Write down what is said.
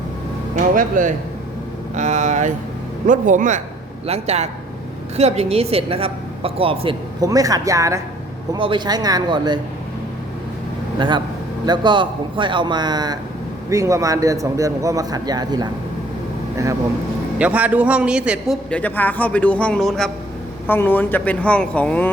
เงาแวบเลย รถผมอ่ะหลังจากเคลือบอย่างนี้เสร็จนะครับ ประกอบเสร็จ ผมไม่ขัดยานะ ผมเอาไปใช้งานก่อนเลย นะครับ แล้วก็ผมค่อยเอามา วิ่งประมาณเดือน 2 เดือน ผมก็มาขัดยาทีหลัง นะครับผมเดี๋ยวพาดูห้องนี้เสร็จปุ๊บเดี๋ยวจะพาเข้าไปดูห้องนู้นครับ ห้องนู้นจะเป็นห้องของ